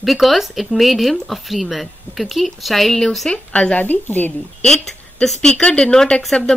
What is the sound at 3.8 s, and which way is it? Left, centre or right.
Speech, left.